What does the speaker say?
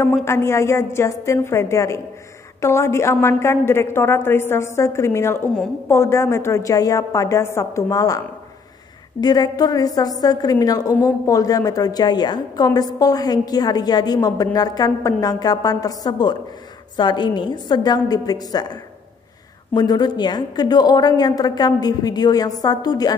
Menganiaya Justin Frederick telah diamankan Direktorat Reserse Kriminal Umum Polda Metro Jaya pada Sabtu malam. Direktur Reserse Kriminal Umum Polda Metro Jaya, Kombes Pol Hengki Haryadi membenarkan penangkapan tersebut. Saat ini sedang diperiksa. Menurutnya, kedua orang yang terekam di video yang satu di